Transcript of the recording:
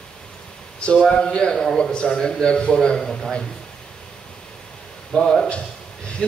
So I am here all of a sudden, therefore I have no time. But